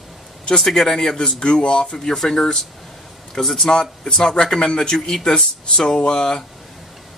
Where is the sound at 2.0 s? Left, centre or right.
Centre.